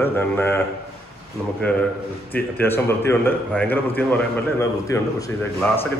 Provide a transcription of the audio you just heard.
Then നമുക്ക് അത്യാവശ്യം വൃത്തിയുണ്ട്. ഭയങ്കര വൃത്തിയെന്ന് പറയാൻ പറ്റില്ല, എന്നാൽ വൃത്തിയുണ്ട്. പക്ഷേ ഇത് ഗ്ലാസ്സൊക്കെ.